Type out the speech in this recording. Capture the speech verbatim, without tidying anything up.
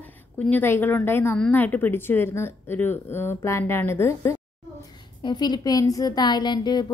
കുഞ്ഞു തൈകളുണ്ടായി നന്നായിട്ട് പിടിച്ചു വരുന്ന ഒരു പ്ലാന്റാണിത്. Philippines, Thailand.